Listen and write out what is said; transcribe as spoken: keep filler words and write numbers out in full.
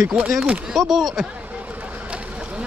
Kuatnya aku. Oh, bawa.